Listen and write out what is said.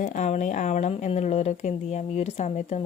ആവണം എന്നുള്ളവരൊക്കെ എന്ത് ചെയ്യാം, ഈ ഒരു സമയത്ത്.